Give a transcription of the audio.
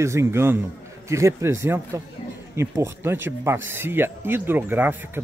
Desengano, que representa importante bacia hidrográfica